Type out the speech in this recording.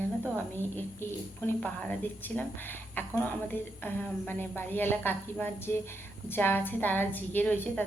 জানো তো, আমি এক্ষুনি পাহারা দিচ্ছিলাম। এখনও আমাদের মানে বাড়িওয়ালা কাকিমার যে যা আছে তারা জেগে রয়েছে।